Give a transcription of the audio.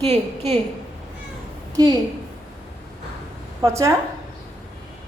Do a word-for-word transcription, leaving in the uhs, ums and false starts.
কি কি কি পচা?